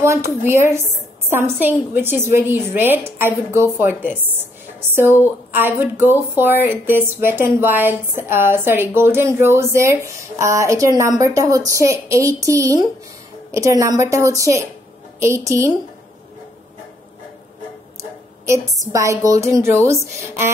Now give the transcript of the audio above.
Want to wear something which is very red, I would go for this. So I would go for this Wet n Wild, sorry, Golden Rose এর। এটার নাম্বারটা হচ্ছে 18। এটার নাম্বারটা হচ্ছে 18। It's by Golden Rose.